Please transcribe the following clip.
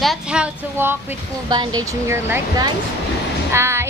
That's how to walk with full bandage on your leg, guys.